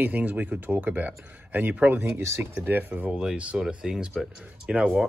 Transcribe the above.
Things we could talk about, and you probably think you're sick to death of all these sort of things, but you know what?